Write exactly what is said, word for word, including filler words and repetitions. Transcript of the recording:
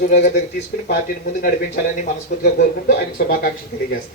గారి దగ్గర తీసుకుని పార్టీని ముందుకు నడిపించాలని మనస్ఫూర్తిగా కోరుకుంటూ ఆయనకు శుభాకాంక్షలు తెలియజేస్తాను.